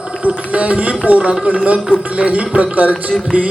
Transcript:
कुठल्याही पोराकडनं कुठल्याही प्रकारची फी.